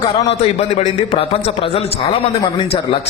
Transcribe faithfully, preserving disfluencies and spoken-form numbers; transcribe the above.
కరోనాతో ఇబ్బంది పడింది. ప్రపంచ ప్రజలు చాలా మంది మరణించారు. లక్ష.